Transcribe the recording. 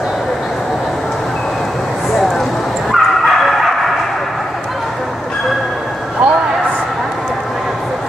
Yeah.